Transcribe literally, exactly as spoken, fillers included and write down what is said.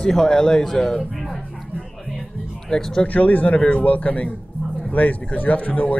See how L A is uh, like structurally is not a very welcoming place because you have to know where.